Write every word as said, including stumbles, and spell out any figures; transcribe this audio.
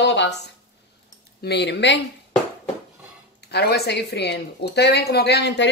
Todo pasa. Miren, ven. Ahora voy a seguir friendo. Ustedes ven cómo quedan enteritos.